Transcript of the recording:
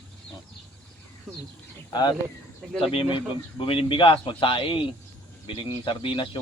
Oh. At sabihin mo bumiling bigas, magsaing, biling sardinas yung